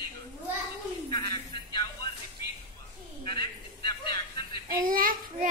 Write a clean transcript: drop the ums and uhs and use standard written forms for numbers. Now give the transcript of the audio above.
इसका एक्शन क्या हुआ? रिपीट हुआ, करेक्ट? इसने अपने action repeat. Left.